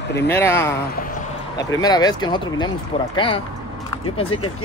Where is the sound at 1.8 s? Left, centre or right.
Centre.